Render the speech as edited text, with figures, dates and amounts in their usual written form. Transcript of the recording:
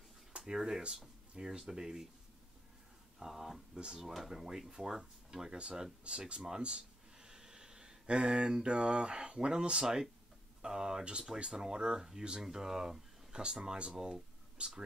Here it is. Here's the baby. This is what I've been waiting for. Like I said, 6 months. And went on the site, just placed an order using the customizable screen.